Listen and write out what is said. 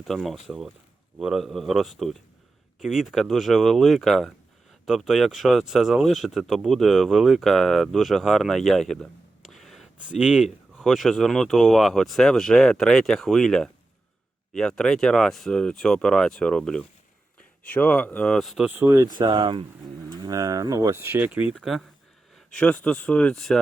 Цвітоноси от, ростуть. Квітка дуже велика. Тобто, якщо це залишити, то буде велика, дуже гарна ягіда. І хочу звернути увагу, це вже третя хвиля. Я третій раз цю операцію роблю. Що стосується, ну ось ще квітка. Що стосується